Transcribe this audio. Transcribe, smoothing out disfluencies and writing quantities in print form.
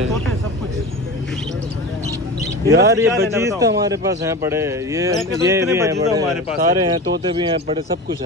तोते सब कुछ। यार ये बजीज तो हमारे पास हैं पड़े, ये भी हैं पड़े, सारे हैं, तोते भी हैं पड़े, सब कुछ है।